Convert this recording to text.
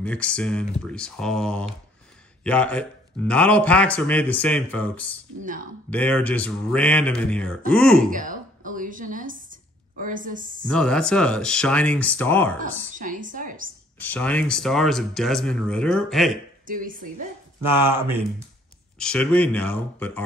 Mixon, Breece Hall. Yeah, not all packs are made the same, folks. No. They are just random in here. Ooh. There you go. Illusionist. Or is this? No, that's a Shining Stars. Oh, Shining Stars. Shining Stars of Desmond Ridder. Hey. Do we sleeve it? Nah, I mean, should we? No, but